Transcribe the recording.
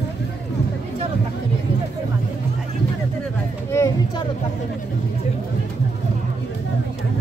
일자로 딱 들어야 돼. 예, 일자로 들어라. 예, 일자로 딱 들면.